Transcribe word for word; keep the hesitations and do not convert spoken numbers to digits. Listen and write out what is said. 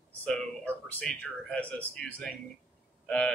So our procedure has us using uh,